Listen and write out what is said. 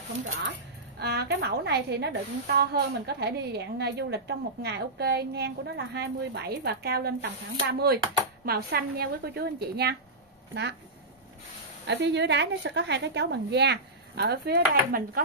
Không rõ. Cái mẫu này thì nó đựng to hơn, mình có thể đi dạng du lịch trong một ngày ok. Ngang của nó là 27 và cao lên tầm khoảng 30. Màu xanh nha quý cô chú anh chị nha. Đó. Ở phía dưới đáy nó sẽ có hai cái chấu bằng da. Ở phía đây mình có.